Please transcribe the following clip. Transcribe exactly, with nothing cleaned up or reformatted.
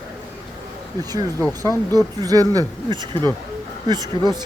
iki yüz doksan, dört yüz elli, üç kilo. üç kilo.